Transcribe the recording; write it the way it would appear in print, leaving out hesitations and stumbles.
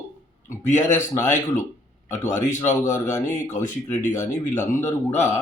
BRS నాయకులు అటు హరీష్ రావు గారు కానీ, కౌశిక్ రెడ్డి కానీ వీళ్ళందరూ కూడా.